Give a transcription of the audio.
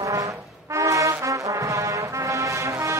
(no speech)